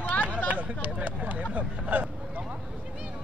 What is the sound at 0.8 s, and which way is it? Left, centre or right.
Vehicle, right.